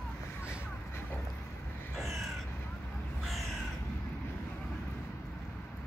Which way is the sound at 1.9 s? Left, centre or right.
Centre.